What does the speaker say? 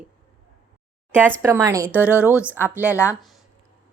त्याचप्रमाणे दररोज आपल्याला.